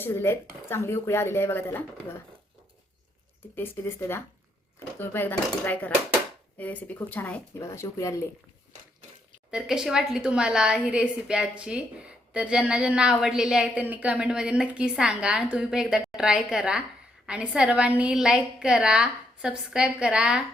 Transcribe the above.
शिजलेले आहेत, चांगली उकळी आलेली आहे बघा त्याला. बघा, किती टेस्टी दिसते त्या. तुम्ही पण एकदा नक्की ट्राय करा, ही रेसिपी खूप छान आहे. ही बघा, अशी उकळी आलेली आहे. तर कशी वाटली तुम्हाला ही रेसिपी आजची? तर ज्यांना ज्यांना आवडलेली आहे त्यांनी कमेंटमध्ये नक्की सांगा आणि तुम्ही पण एकदा ट्राय करा. आणि सर्वांनी लाईक करा, सबस्क्राईब करा.